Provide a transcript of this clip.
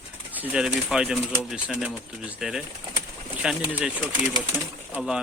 Sizlere bir faydamız olduysa ne mutlu bizlere. Kendinize çok iyi bakın. Allah'a